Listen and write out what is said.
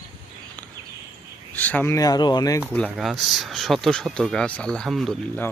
সামনে আরো অনেকগুলা গাছ, শত শত গাছ, আলহামদুলিল্লাহ।